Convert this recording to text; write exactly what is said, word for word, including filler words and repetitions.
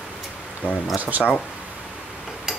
Rồi mã sáu sáu.